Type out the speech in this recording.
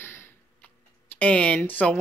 And so